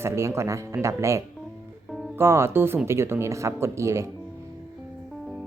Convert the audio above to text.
สัตว์เลี้ยงก่อนนะ อันดับแรก ก็ตู้สุ่มจะอยู่ตรงนี้นะครับ กด E เลย